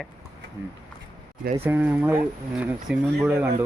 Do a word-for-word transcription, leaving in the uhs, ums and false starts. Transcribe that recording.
Guys, അങ്ങനെ നമ്മൾ swimming pool കണ്ടു.